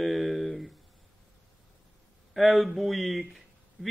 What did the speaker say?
Elbújik.